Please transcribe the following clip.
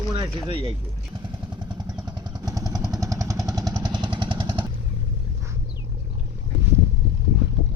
মনে হয় শেষ হয়ে যাইছে।